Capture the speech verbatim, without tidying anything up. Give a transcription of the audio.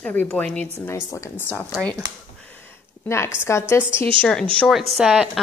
Every boy needs some nice looking stuff, right? Next, got this t-shirt and short set.